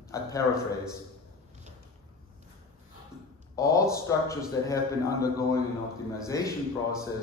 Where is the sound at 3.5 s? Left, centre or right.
Centre.